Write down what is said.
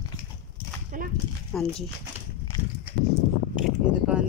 है ना? हाँ जी, ये दुकान।